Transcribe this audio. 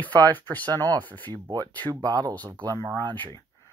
5% off if you bought 2 bottles of Glenmorangie.